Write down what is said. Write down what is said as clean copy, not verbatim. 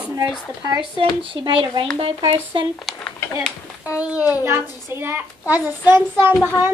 And there's the person. She made a rainbow person. If y'all can see that. There's a sun sign behind.